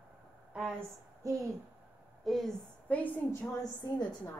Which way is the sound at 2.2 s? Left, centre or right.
Centre.